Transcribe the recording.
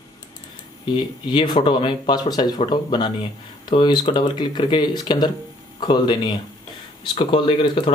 ये फ़ोटो हमें passport size photo बनानी है। तो इसको डबल क्लिक करके इसके अंदर खोल देनी है। इसको खोल देकर इसको थोड़ा।